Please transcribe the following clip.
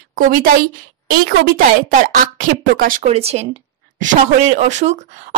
এই কবিতায় তার আক্ষেপ প্রকাশ করেছেন। শহরের অসুখ।